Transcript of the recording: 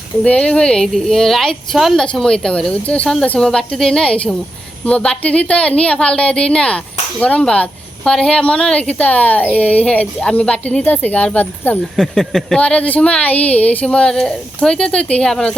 দেরি করে এই রাত সন্ধ্যার সময় হইতে পারে, বুঝছো? সন্ধ্যার সময় বাটি দিই না, এই সময় বাটি নিতে নিয়ে ফালটাই দিই না গরম ভাত। পরে হ্যাঁ মনে রাখি তা আমি বাটি নিতেছি আর ভাত দিতাম না। পরে যে সময় আই এই সময় থইতে থইতে হ্যাঁ আমরা।